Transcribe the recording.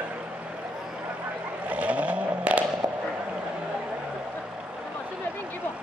(no speech)